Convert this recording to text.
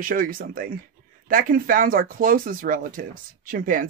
Show you something. That confounds our closest relatives, chimpanzees.